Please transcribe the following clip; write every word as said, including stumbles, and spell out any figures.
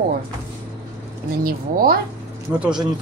На него? Но это уже не